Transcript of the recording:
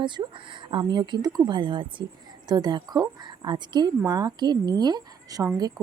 আছো। আমিও কিন্তু খুব ভালো আছি। তো দেখো, আজকে মাকে নিয়ে সঙ্গে।